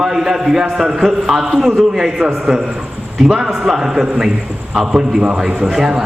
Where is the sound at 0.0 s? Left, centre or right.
Centre.